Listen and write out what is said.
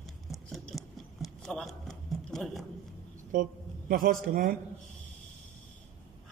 6 7 8. Stop. نفس كمان.